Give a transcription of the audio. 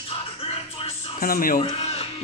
看到没有？